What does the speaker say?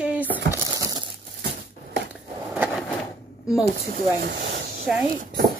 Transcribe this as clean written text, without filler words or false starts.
Multigrain shapes.